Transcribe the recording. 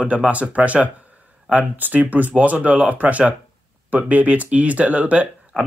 Under massive pressure. And Steve Bruce was under a lot of pressure, but maybe it's eased it a little bit. I'm